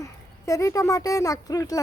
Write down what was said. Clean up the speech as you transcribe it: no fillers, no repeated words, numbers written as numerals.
Cherry టమాటే నాకు fruit.